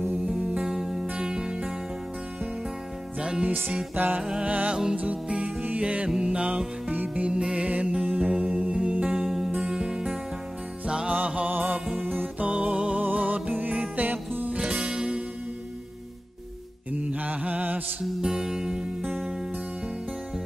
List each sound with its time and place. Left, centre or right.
0.3 s music: right
3.2 s music: centre
3.9 s music: right
4.2 s music: centre
4.5 s music: right
6.9 s music: right
7.2 s music: centre; by 14.6 s right
14.6 s music: centre
17.0 s mantra: right
18.0 s music: centre